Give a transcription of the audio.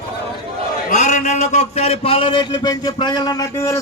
6 నెలలకు ఒకసారి పాల రేట్లు పెంచి ప్రజలను నడ్డి.